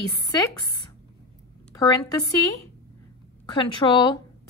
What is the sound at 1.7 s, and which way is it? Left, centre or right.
Speech, centre.